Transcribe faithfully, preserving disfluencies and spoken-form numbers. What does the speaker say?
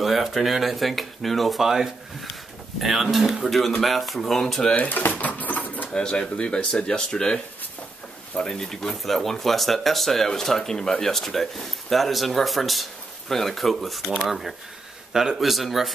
Early afternoon, I think, noon oh five, and we're doing the math from home today, as I believe I said yesterday. Thought I need to go in for that one class, that essay I was talking about yesterday. That is in reference, putting on a coat with one arm here. That it was in reference.